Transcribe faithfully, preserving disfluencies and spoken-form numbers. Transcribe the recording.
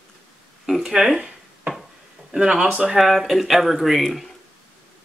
Okay. And then I also have an evergreen.